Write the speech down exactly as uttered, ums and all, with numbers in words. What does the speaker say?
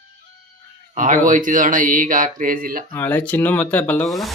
ಆಗ ಹೋಯ್ತಿದ ಅಣ್ಣ, ಈಗ ಆ ಕ್ರೇಜ್ ಇಲ್ಲ. ಹಳೆ ಚಿನ್ನು ಮತ್ತೆ ಬಲ್ಲವಲ್ಲ.